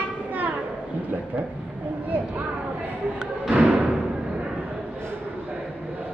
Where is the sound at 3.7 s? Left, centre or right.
Centre.